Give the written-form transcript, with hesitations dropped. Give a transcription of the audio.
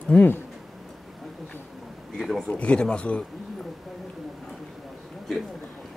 うん。いけてます。いけてます。綺麗。